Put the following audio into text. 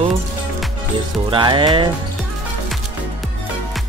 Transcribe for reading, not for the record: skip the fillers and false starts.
ये सो रहा है।